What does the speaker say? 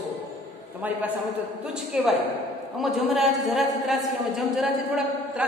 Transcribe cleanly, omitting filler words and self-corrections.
તમારી પાસે અમે તો તુચ્છ કહેવાય. અમે જમરાજ જરાથી ત્રાસી, અમે જમ જરાથી થોડાક.